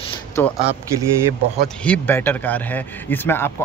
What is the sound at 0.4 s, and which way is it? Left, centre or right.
Speech, centre.